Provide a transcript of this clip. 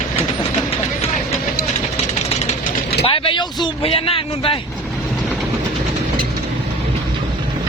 ไปยกสูบพญานาคนู่นไป